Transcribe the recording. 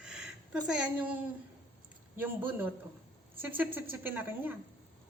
Tapos ayan yung bunot. Oh. Sip, sip, sip, sipin na rin yan.